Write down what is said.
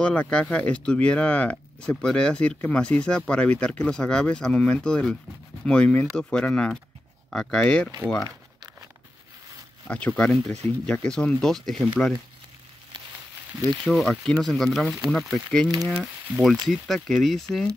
Toda la caja estuviera, se podría decir que maciza, para evitar que los agaves al momento del movimiento fueran a caer o a chocar entre sí, ya que son dos ejemplares. De hecho, aquí nos encontramos una pequeña bolsita que dice